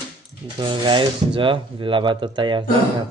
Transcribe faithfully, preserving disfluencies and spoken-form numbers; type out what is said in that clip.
તો ગાઈસ, જો લીલાબા તો તૈયાર છે.